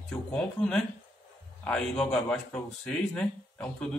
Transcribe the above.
Que eu compro, né? Aí logo abaixo para vocês, né? É um produto.